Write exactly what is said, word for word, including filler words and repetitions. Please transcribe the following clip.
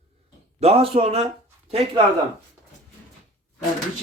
Daha sonra tekrardan yani.